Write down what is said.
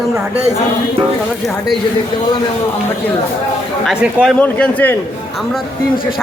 আমরা হাটে এসেছি, সরাসরি হাটে এসে দেখতে পেলাম এবং আমরা কিনলাম। আজকে কয় মন কিনছেন? আমরা 360।